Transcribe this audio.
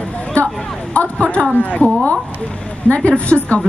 To od początku najpierw wszystko.